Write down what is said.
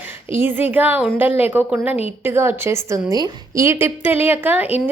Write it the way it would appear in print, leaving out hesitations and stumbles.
ఈజీగా ఉండలు లేకోకుండా నీట్గా వచ్చేస్తుంది. ఈ టిప్ తెలియక ఇన్ని